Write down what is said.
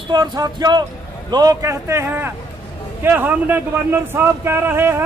और साथियों, लोग कहते हैं कि हमने गवर्नर साहब कह रहे हैं।